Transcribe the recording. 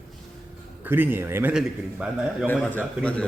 Green이에요. Emerald green 맞나요? 영어니까 네, 맞아요. Green이고.